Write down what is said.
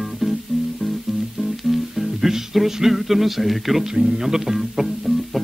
Dyster och sluten men säker och tvingande.